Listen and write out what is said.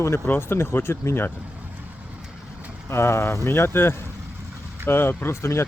Вони просто не хочуть міняти. А міняти, просто міняти.